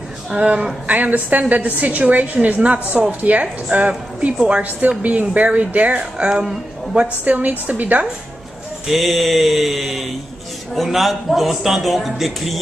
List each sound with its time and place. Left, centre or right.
0.3 s a woman's voice: right
6.4 s a woman's voice: centre
7.2 s a woman's voice: right
8.8 s a man's voice: centre